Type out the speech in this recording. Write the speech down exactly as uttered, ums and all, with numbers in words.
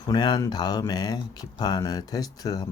분해한 다음에 기판을 테스트.